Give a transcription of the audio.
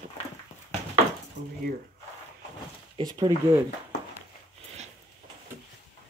Over here. It's pretty good.